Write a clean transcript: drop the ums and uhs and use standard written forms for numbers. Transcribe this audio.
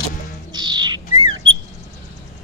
(no speech)